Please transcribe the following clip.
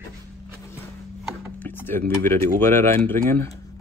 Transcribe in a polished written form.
Jetzt irgendwie wieder die obere reinbringen.